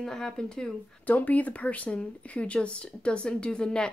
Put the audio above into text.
That happen too. Don't be the person who just doesn't do the next.